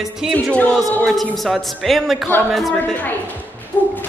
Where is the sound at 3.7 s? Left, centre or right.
Left.